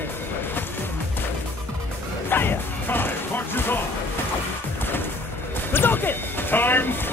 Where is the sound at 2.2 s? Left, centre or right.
Left.